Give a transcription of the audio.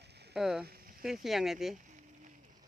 เออ คือเสี่ยงเนี่ยติ